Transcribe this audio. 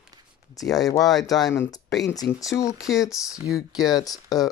DIY diamond painting toolkit. You get a